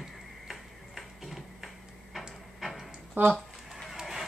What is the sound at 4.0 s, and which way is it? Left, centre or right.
Run, centre.